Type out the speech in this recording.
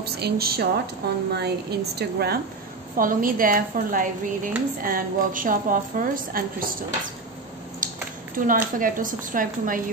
In short on my Instagram. Follow me there for live readings and workshop offers and crystals. Do not forget to subscribe to my